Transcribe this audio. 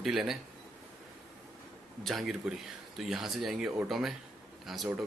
लेने जहांगीरपुरी। तो यहाँ से जाएंगे ऑटो में, यहाँ से ऑटो।